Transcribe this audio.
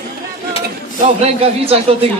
To w rękawicach to tych.